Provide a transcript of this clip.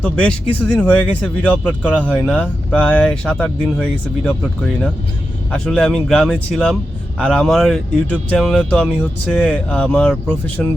তো বেশ কিছুদিন হয়ে গেছে ভিডিও আপলোড করা হয় না, প্রায় 7-8 দিন হয়ে গেছে ভিডিও আপলোড করি না। আসলে আমি গ্রামে ছিলাম, আর আমার ইউটিউব চ্যানেলে তো আমি হচ্ছে আমার প্রফেশন।